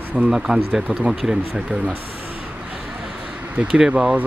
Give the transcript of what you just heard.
そんな感じでとても綺麗に咲いております。できれば青空。